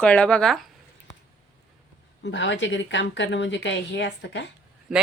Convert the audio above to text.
कळलं बघा. भावाच्या घरी काम करणं म्हणजे काय हे असतं का?